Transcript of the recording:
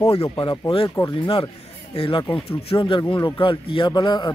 Apoyo para poder coordinar la construcción de algún local y hablar.